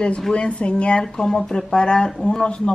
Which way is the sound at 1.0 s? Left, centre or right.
Left.